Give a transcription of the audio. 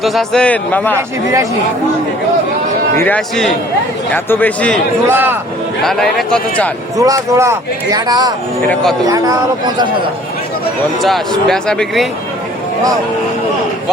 কত আছেন মামা? 82। 82? এত বেশি? জোড়া। না না, এটা কত চান? জোড়া জোড়া এটা। এটা কত? এটা হলো 50,000। 50। বেচা বিক্রি?